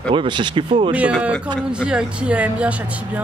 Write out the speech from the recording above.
Oui, mais c'est ce qu'il faut. Mais comme on dit, qui aime bien châtie bien.